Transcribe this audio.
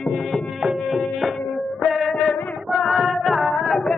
தேவி.